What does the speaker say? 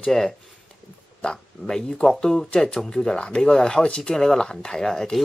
即係嗱，美國都即係仲叫做嗱，美國又開始經歷一個難題啦。屌！